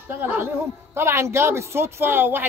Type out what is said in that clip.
اشتغل عليهم. طبعا جاب الصدفة واحد.